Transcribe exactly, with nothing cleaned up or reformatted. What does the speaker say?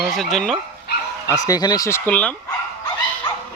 জন্য আজকে এখানেই শেষ করলাম।